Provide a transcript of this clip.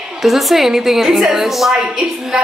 Does it say anything in English? It says light. It's not.